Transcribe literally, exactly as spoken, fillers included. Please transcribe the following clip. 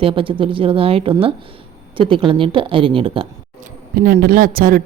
പച്ചത്തൊലി ചെറുതായിട്ടൊന്ന് ചെത്തിക്കളഞ്ഞിട്ട് അരിഞ്ഞെടുക്കാം. പിന്നെ ഉണ്ടല്ലോ, അച്ചാറിട്ട്.